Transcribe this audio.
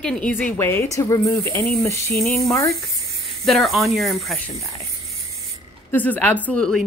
An easy way to remove any machining marks that are on your impression die. This is absolutely